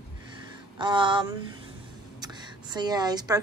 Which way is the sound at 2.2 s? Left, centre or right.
Centre.